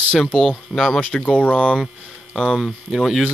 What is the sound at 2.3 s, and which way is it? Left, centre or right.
Speech, centre.